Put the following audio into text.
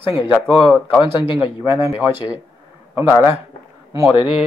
星期日嗰個九陰真經嘅 event 咧未開始，咁但係咧，咁我哋啲。